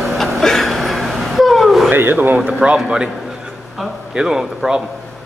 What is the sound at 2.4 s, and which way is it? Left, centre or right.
Speech, centre.